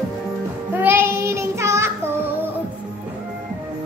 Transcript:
Raining tacos.